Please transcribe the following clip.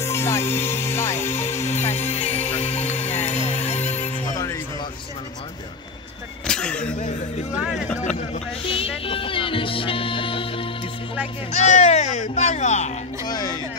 Like, people like French. Yeah. I don't even like the smell of my own beer. You are a doctor first and then you become a psychiatrist. It's like a Hey, banger! Hey.